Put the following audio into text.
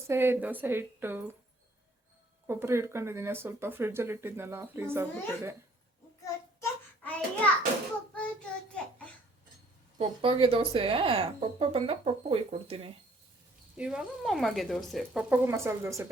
ದೋಸೆ ಹಿಟ್ಟು ಕೊಬ್ಬರಿ ಇಟ್ಕೊಂಡಿದ್ದೀನಿ. ಸ್ವಲ್ಪ ಫ್ರಿಡ್ಜಲ್ಲಿ ಇಟ್ಟಿದ್ನಲ್ಲ, ಫ್ರೀಸ್ ಆಗ್ಬಿಟ್ಟಿದೆ. ಪಪ್ಪಗೆ ದೋಸೆ, ಪಪ್ಪ ಬಂದಾಗ ಪಪ್ಪ ಒಯ್ದು ಕೊಡ್ತೀನಿ. ಇವಾಗ ಮಮ್ಮಗೆ ದೋಸೆ, ಪಪ್ಪಗೂ ಮಸಾಲೆ ದೋಸೆ.